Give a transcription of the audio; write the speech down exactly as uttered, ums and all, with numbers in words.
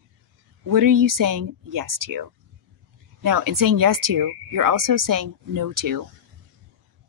What are you saying yes to? Now, in saying yes to, you're also saying no to.